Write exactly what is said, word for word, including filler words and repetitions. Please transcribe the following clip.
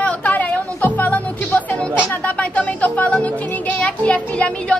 É otária, eu não tô falando que você não tem nada, mas também tô falando que ninguém aqui é filha milionária.